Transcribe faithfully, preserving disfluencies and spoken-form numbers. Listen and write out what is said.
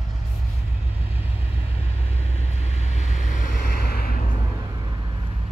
(no speech)